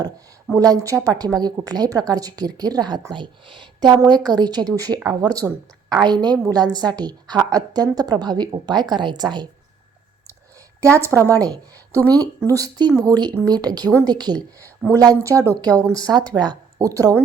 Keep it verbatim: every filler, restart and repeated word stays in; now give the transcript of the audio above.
मुलांच्या पाठीमागे कुठल्याही प्रकारची किरकिर राहत नाही. त्यामुळे करीच्या दिवशी आवर्जून आईने मुलांसाठी हा अत्यंत प्रभावी उपाय करायचा आहे. त्याचप्रमाणे तुम्ही नुसती मोहरी मीठ घेऊन देखील मुलांच्या डोक्यावरून सात वेळा उतरवून.